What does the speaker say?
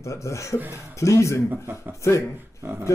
But the pleasing thing.